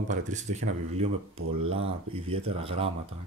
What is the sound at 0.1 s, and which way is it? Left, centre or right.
Speech, centre.